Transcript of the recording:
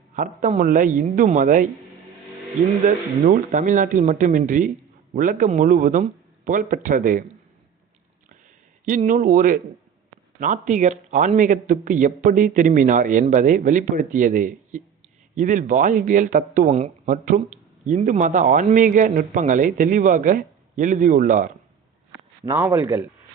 அர்த்தமுள்ள இந்து மத இந்த நூல் தமிழ்நாட்டில் மட்டுமின்றி உலகம் முழுவதும் புகழ்பெற்றது. இந்நூல் ஒரு நாத்திகர் ஆன்மீகத்துக்கு எப்படி திரும்பினார் என்பதை வெளிப்படுத்தியது. இதில் வாழ்வியல் தத்துவம் மற்றும் இந்து மத ஆன்மீக நுட்பங்களை தெளிவாக எழுதியுள்ளார். நாவல்கள்.